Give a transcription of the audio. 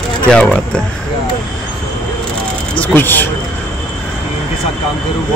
क्या बात है। कुछ उनके साथ काम करूँ।